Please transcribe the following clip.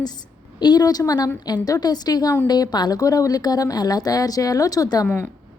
ఈరోజు మనం ఎంతో టేస్టీగా ఉండే పాలకూర ఉల్లికారం ఎలా తయారు చేయాలో చూద్దాము.